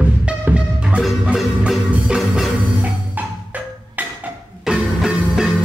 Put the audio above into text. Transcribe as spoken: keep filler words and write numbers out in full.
(no speech)